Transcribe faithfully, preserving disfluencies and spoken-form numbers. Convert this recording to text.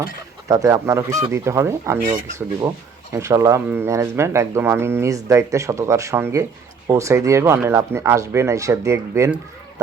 তাতে আপনারও কিছু দিতে হবে, আমিও কিছু দিব ইনশাল্লাহ। ম্যানেজমেন্ট একদম আমি নিজ দায়িত্বে সততার সঙ্গে পৌঁছাই দিয়ে যাবো। আর নাহলে আপনি আসবেন, এসে দেখবেন।